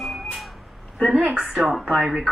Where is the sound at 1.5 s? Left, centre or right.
Centre.